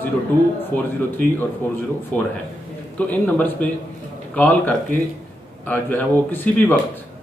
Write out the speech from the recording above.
02, 403 और 404 है। तो इन नंबर्स पे कॉल करके जो है वो किसी भी वक्त।